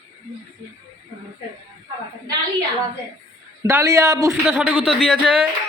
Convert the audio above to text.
Dahlia. Dahlia. Pushpita সঠিক উত্তর দিয়েছে।